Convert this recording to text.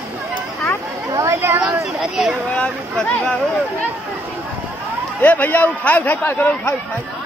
ये बड़ा भी प्रतिभा हो। ए भैया, उठाए उठाए पार करो, उठाए उठाए।